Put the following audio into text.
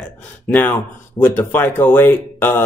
Now, with the FICO 8,